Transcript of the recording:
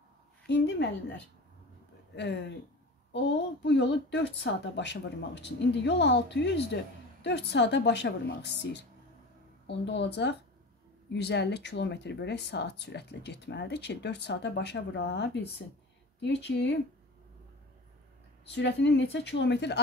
İndi müəllimlər, o bu yolu 4 saata başa vurmaq üçün. İndi yol 600-dür, 4 saata başa vurmaq istəyir. Onda olacaq 150 kilometr bölək saat sürətlə getməlidir ki, 4 saata başa vura bilsin. Deyir ki, sürətini neçə kilometr